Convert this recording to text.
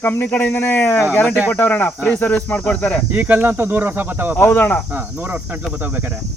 Company ಕಡೆಯಿಂದನೇ guarantee ಕೊಟ್ಟವ್ರಣ್ಣ, free service ಮಾಡ್ಕೊಡ್ತಾರೆ. ಈ ಕಲ್ಲಂತೂ 100 ವರ್ಷ ಬರ್ತಾವ. ಹೌದಣ್ಣ. 100 ವರ್ಷ ಗಂಟ್ಲು ಬರ್ತಾವ ಬೇಕಾರೆ.